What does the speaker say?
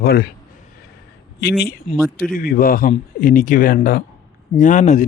അവൾ. ഇനി മറ്റൊരു വിവാഹം എനിക്ക് വേണ്ട, ഞാനതിന്.